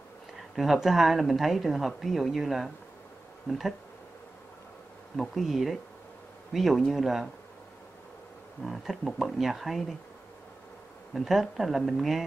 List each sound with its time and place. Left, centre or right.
0.6 s a woman's voice: centre
5.1 s a woman's voice: centre
8.6 s a woman's voice: centre
11.1 s a woman's voice: centre